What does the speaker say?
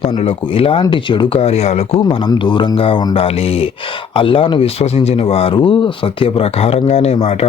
పనులకు, ఇలాంటి చెడు కార్యాలకు మనం దూరంగా ఉండాలి. అల్లాను విశ్వసించిన వారు సత్యప్రకారంగానే.